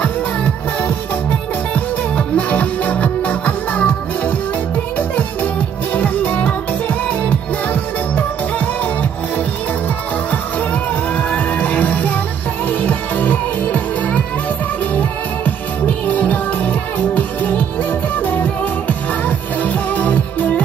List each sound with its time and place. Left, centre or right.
1.7 s music: left
10.3 s music: left
16.1 s music: left